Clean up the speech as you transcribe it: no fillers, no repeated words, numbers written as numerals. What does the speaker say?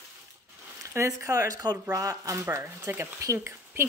And this color is called Raw Umber. It's like a pink.